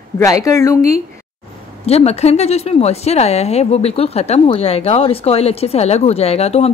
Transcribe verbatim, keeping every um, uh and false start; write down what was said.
Dry कर लूँगी। जब मक्खन का जो इसमें मॉइस्चर आया है वो बिल्कुल ख़त्म हो जाएगा और इसका ऑयल अच्छे से अलग हो जाएगा तो हम।